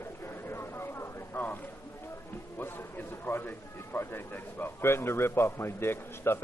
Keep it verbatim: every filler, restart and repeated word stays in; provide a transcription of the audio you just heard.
Um, what's the, is the project, is Project X about? Threatened to rip off my dick, stuff.